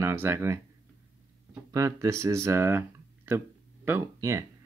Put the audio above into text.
Know exactly. But this is the boat, yeah.